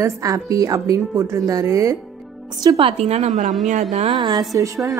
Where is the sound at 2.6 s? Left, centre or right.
Right.